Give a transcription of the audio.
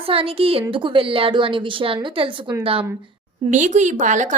ఎందుకు వెళ్ళాడు అనే విషయాలను తెలుసుకుందాం. మీకు ఈ బాలకాండ.